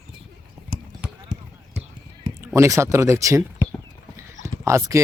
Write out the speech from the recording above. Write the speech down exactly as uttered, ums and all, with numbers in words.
অনেক ছাত্র দেখছেন আজকে।